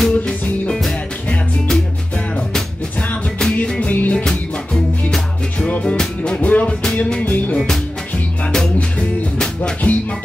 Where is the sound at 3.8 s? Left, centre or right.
Left.